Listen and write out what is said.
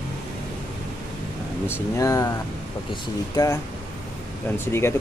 Nah, mesinnya pakai silika, dan silika itu